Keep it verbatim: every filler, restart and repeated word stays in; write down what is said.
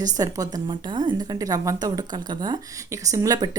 సరిపోద్ది అనమాట. ఎందుకంటే రవ్వ అంతా ఉడకాలి కదా. ఇక సిమ్లో పెట్టి.